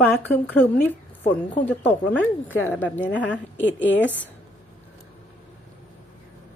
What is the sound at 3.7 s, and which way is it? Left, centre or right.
Speech, left.